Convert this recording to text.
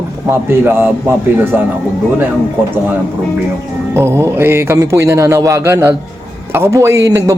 Mapila sana ako doon eh. Ang kwarta nga ng problema ko. Oo, eh kami po ay nananawagan at ako po ay nagbabalik.